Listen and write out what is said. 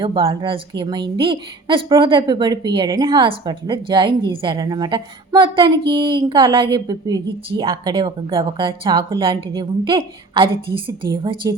బాలరాజుకి ఏమైంది, స్పృహ తప్పి పడిపోయాడని హాస్పిటల్లో జాయిన్ చేశారన్నమాట. మొత్తానికి ఇంకా అలాగే బిగించి అక్కడే ఒక చాకు లాంటిది ఉంటే అది తీసి దేవా చేతి.